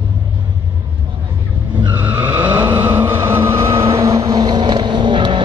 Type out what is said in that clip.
(no speech)